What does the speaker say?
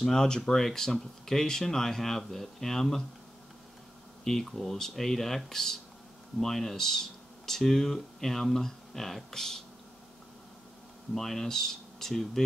Some algebraic simplification, I have that m equals 8x minus 2mx minus 2b.